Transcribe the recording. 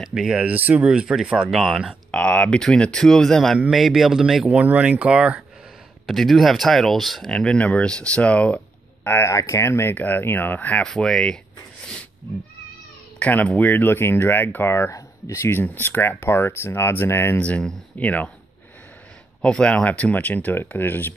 because the Subaru is pretty far gone. Between the two of them, I may be able to make one running car, but they do have titles and VIN numbers, so I can make a, you know, halfway kind of weird looking drag car just using scrap parts and odds and ends, and, you know, hopefully I don't have too much into it because it'll just